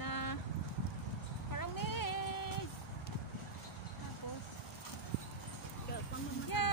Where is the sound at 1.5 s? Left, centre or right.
Left.